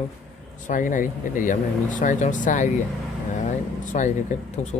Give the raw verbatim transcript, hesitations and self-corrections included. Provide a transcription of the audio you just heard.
Xoay cái này đi, cái điểm này mình xoay cho sai đi. Đấy, xoay thì cái thông số.